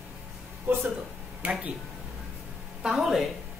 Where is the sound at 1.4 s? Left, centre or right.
Right.